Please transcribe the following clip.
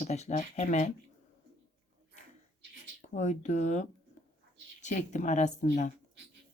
Arkadaşlar hemen koydum. Çektim arasından.